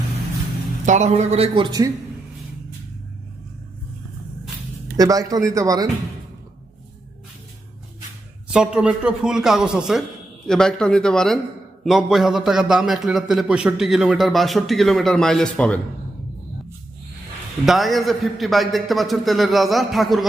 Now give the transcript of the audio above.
তাড়াহুড়া করেই করছি। এই বাইকটা নিতে পারেন, চট্ট মেট্রো ফুল কাগজ আছে। এই বাইকটা নিতে পারেন, 90,000 টাকার দাম, 1 লিটার তেলে 65 kilometre, 62 kilometre mileage পাবেন। ডায়াংয়ের যে 50 বাইক দেখতে পাচ্ছেন, তেলের রাজা, ঠাকুরগাঁও।